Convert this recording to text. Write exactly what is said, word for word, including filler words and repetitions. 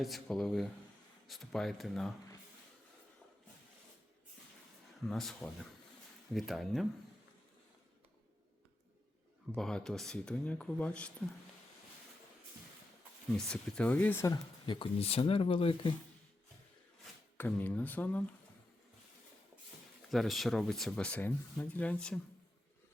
Коли ви ступаєте на, на сходи. Вітальня. Багато освітлення, як ви бачите. Місце під телевізор, є кондиціонер великий, камінна зона. Зараз ще робиться басейн на ділянці.